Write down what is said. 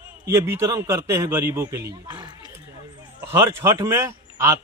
ये वितरण करते हैं गरीबों के लिए। हर छठ में।